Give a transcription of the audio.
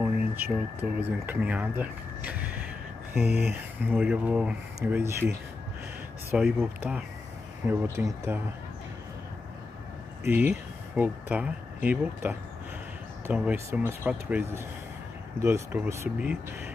Bom, gente, eu tô fazendo caminhada e hoje eu vou, em vez de só ir e voltar, eu vou tentar ir, voltar e voltar. Então vai ser umas 4 vezes. Duas que eu vou subir.